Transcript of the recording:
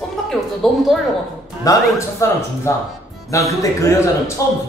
손밖에 없어. 너무 떨려가지고. 나는 첫사랑 중3. 난 그때 그 여자랑 처음.